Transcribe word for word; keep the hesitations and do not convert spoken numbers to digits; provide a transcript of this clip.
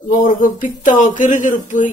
ஒரு பித்தம், கிறுகிறுப்பு.